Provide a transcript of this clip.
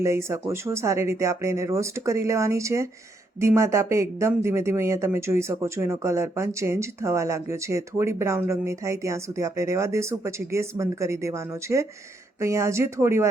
લઈ શકો છો. સારી રીતે આપણે એને રોસ્ટ કરી લેવાની છે ધીમા તાપે, એકદમ ધીમે ધીમે. અહીંયા તમે જોઈ શકો છો, એનો કલર પણ ચેન્જ થવા લાગ્યો છે. થોડી બ્રાઉન રંગની થાય ત્યાં સુધી આપણે રહેવા દેશું, પછી ગેસ બંધ કરી દેવાનો છે. તો અહીંયા હજી થોડી વાર.